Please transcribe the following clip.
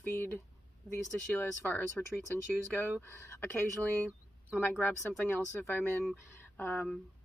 Feed these to Sheila as far as her treats and chews go. Occasionally, I might grab something else if I'm in.